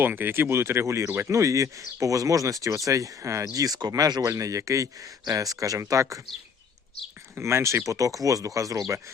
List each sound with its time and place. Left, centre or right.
0.0 s speech: right
1.3 s speech: right
3.4 s speech: right
7.3 s speech: right